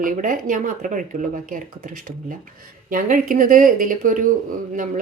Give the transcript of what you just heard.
ഇവിടെ ഞാൻ മാത്രമേ കഴിക്കുള്ളൂ, ബാക്കി ആർക്കും അത്ര ഇഷ്ടമില്ല. ഞാൻ കഴിക്കുന്നത് ഇതിലിപ്പോൾ ഒരു നമ്മൾ.